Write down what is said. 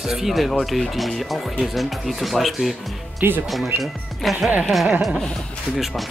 Es sind viele Leute, die auch hier sind, wie zum Beispiel diese komische. Ich bin gespannt.